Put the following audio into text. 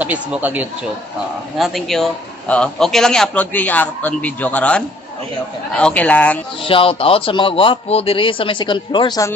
Sa Facebook kag YouTube. Oo. Thank you. Oo. Okay lang i-upload ko yung aton video karon? Okay, okay. Okay lang. Shout out sa mga gwapo diri sa may second floor sang